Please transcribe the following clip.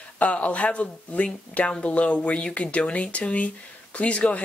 I'll have a link down below where you could donate to me. Please go ahead.